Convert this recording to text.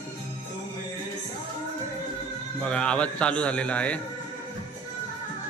बघा, आवाज चालू झालेला आहे.